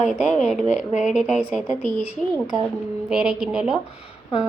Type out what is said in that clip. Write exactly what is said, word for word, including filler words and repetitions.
అయితే వేడి వేడి రైస్ అయితే తీసి ఇంకా వేరే గిన్నెలో.